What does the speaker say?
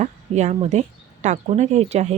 यामध्ये टाकून घ्यायचे आहे.